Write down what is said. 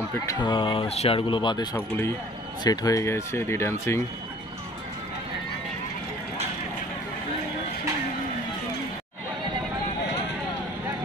Complete, চেয়ারগুলো বাদে সবগুলোই সেট হয়ে গেছে। এদিকে ড্যান্সিং।